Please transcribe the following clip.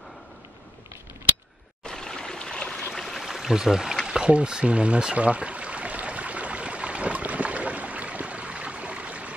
There's a coal seam in this rock.